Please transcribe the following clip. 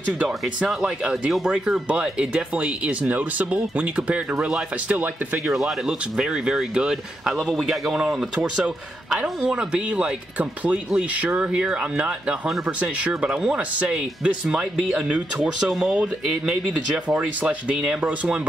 Too dark. It's not like a deal breaker, but it definitely is noticeable when you compare it to real life. I still like the figure a lot. It looks very, very good. I love what we got going on on the torso. I don't want to be like completely sure here. I'm not 100% sure, but I want to say this might be a new torso mold. It may be the Jeff Hardy slash Dean Ambrose one, but